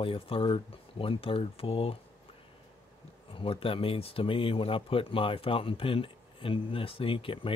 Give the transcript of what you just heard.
A third, 1/3 full. What that means to me, when I put my fountain pen in this ink, it may